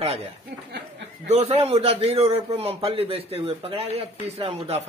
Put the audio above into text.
पकड़ा गया। दूसरा मुर्दा जीरो रोड पर मूंगफली बेचते हुए पकड़ा गया। तीसरा मुर्दा।